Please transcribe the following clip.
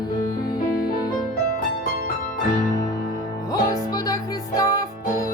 Господа Христа в